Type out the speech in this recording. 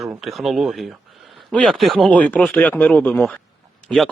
Технологію. Ну як технологію, просто як ми робимо. Як